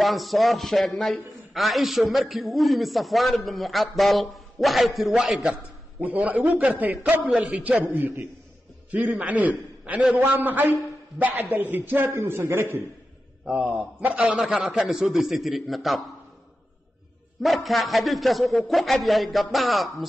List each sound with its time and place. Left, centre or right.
0.0 s a man's voice: centre
6.0 s a man's voice: centre
13.5 s a man's voice: centre
17.4 s a man's voice: centre